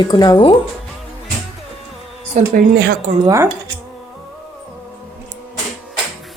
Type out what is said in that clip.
ನಾವು ಸ್ವಲ್ಪ ಎಣ್ಣೆ ಹಾಕ್ಕೊಳ್ಳುವ.